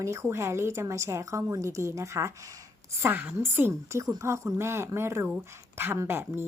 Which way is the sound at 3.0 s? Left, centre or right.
Right.